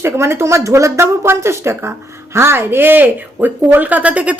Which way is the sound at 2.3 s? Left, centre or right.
Right.